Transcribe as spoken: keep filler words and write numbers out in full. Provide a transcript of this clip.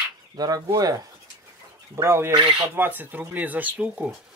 дорогое. Брал я его по двадцать рублей за штуку.